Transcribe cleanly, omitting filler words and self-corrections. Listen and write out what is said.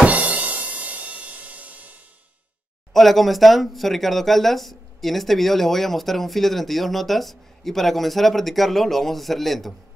Hola, ¿cómo están? Soy Ricardo Caldas y en este video les voy a mostrar un fill de 32 notas y para comenzar a practicarlo lo vamos a hacer lento.